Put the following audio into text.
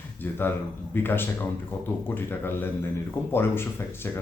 যে তার বিকাশ অ্যাকাউন্টে কত কোটি টাকার লেনদেন, এরকম। পরে অবশ্য ফ্যাক্ট চেকার।